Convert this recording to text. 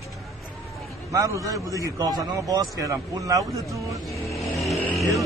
من روزایی بوده که گاوصندوقو باز کردم پول نبوده توش. یه روز.